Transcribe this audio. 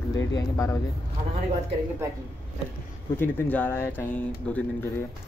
Late ही आएंगे 12 बजे। खाना खाने के बाद करेंगे पैकिंग, क्योंकि नितिन जा रहा है कहीं 2-3 दिन के लिए।